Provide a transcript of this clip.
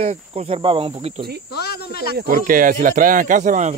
Conservaban un poquito. Sí. Todas no me las como. Porque si las traen acá se van a